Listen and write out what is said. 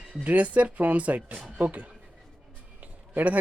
ড্রেসের ফ্রন্ট সাইডটা। ওকে, এটা।